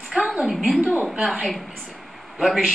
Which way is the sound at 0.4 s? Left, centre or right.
Centre.